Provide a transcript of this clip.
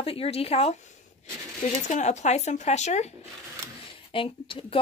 Your decal, you're just going to apply some pressure and go.